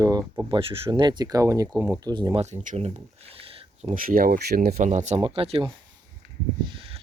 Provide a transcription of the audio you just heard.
Побачу, що не цікаво нікому, то знімати нічого не буду. Тому що я взагалі не фанат самокатів.